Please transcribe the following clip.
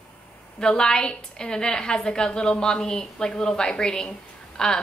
The light, and then it has like a little mommy, like little vibrating